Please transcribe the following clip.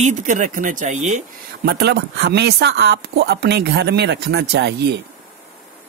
खरीद कर रखना चाहिए, मतलब हमेशा आपको अपने घर में रखना चाहिए।